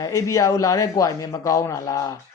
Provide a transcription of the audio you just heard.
APR ကိုလာတဲ့ coil မကောင်းတာလား။